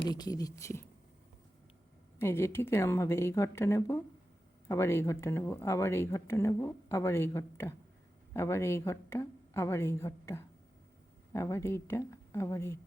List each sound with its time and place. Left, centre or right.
0.1 s speech: centre
2.1 s a woman's voice: centre